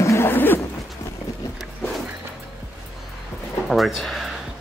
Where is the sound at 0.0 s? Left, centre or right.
Left.